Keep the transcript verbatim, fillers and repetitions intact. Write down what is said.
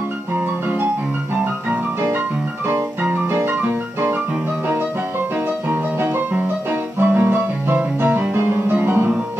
(no speech)